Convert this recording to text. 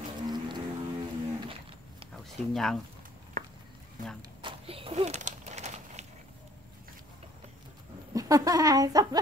Đậu siêu nhân. Nhân. Xong.